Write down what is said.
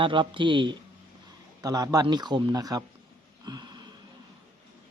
รับที่ ตลาดบ้านนิคมนะครับ